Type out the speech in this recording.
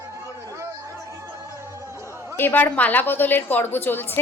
এবার মালা বদলের পর্ব চলছে।